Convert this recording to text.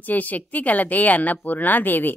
Shakti కలదే Annapurnadevi.